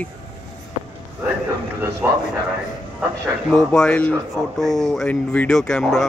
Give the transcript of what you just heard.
Welcome to the Swaminarayan Akshardham Mobile photo and video camera.